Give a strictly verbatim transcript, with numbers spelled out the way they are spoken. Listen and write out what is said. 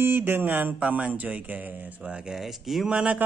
Dengan Paman Joy guys. Wah guys, gimana